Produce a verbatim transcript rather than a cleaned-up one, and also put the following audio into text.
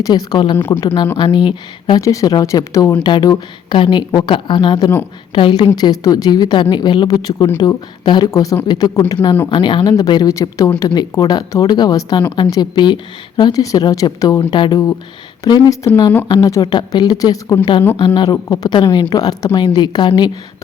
చేసుకోవాలనుకుంటున్నాను అని రాజేశ్వరరావు చెప్తూ ఉంటాడు. కానీ ఒక అనాథను టైలరింగ్ చేస్తూ జీవితాన్ని వెళ్ళబుచ్చుకుంటూ దారి కోసం వెతుక్కుంటున్నాను అని ఆనంద భైరవి చెప్తూ ఉంటుంది. కూడా తోడుగా వస్తాను అని చెప్పి రాజేశ్వరరావు చెప్తూ ఉంటాడు. ప్రేమిస్తున్నాను అన్న చోట పెళ్లి చేసుకుంటాను అన్నారు. గొప్పతనం ఏంటో అర్థమైంది. కానీ.